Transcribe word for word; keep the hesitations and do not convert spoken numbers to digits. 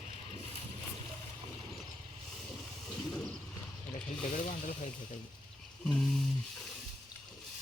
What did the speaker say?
त्याला खाली दगड बांधायला पाहिजे काही. हम्म.